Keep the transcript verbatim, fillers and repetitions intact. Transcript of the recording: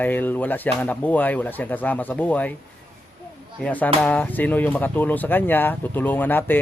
Dahil wala siyang hanap buhay, wala siyang kasama sa buhay. Kaya sana sino yung makatulong sa kanya, tutulungan natin.